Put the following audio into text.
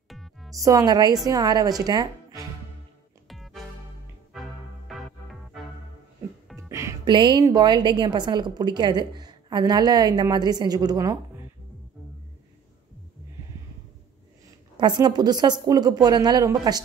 So அங்கே ரைஸையும் ஆற வச்சுட்டேன். Plain boiled egg என் பசங்களுக்கு பிடிக்காது, அதனால இந்த மாதிரி செஞ்சு கொடுக்கணும். பசங்க புதுசாக ஸ்கூலுக்கு போகிறதுனால ரொம்ப கஷ்டம்.